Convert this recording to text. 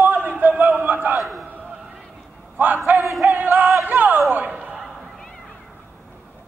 Ani te mau matai. Faʻateriteri rā iā ʻoe.